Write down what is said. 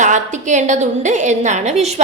പ്രാർത്ഥിക്കേണ്ടതുണ്ട് എന്നാണ് വിശ്വാസം.